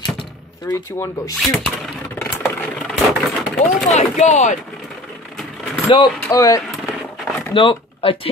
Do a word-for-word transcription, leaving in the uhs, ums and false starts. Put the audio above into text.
Three, two, one, go. Shoot! Oh my god! Nope, alright. Nope. I take.